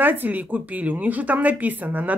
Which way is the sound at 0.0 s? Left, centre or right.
Right.